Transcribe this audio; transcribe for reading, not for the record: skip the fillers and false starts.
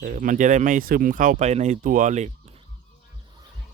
มันจะได้ไม่ซึมเข้าไปในตัวเหล็ก